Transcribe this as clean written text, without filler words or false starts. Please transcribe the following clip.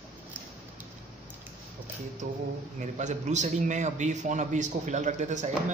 Okay, तो मेरे पास है ब्लू सेटिंग में अभी फ़ोन, अभी इसको फ़िलहाल रख देते हैं साइड में।